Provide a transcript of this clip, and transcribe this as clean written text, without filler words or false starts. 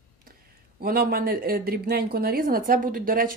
Вона в мене дрібненько нарізана. Це будуть, до речі,